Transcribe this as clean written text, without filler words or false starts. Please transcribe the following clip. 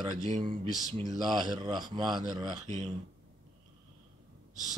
الرجیم، بسم الله الرحمن الرحیم.